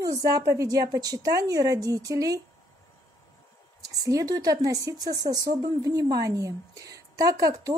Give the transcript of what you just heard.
Заповеди о почитании родителей следует относиться с особым вниманием, так как то,